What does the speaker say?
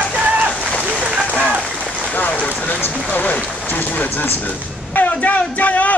啊，那我只能请各位继续的支持。加油加油加油！